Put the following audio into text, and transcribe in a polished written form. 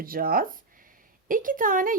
Yapacağız. İki tane.